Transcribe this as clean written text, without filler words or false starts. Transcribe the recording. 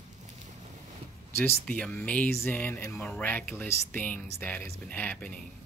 Just the amazing and miraculous things that has been happening.